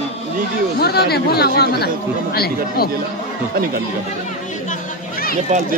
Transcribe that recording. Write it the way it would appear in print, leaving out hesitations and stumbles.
निगी। मोर्दो बोला वा मला। अले। अनि घन्टी। नेपाल।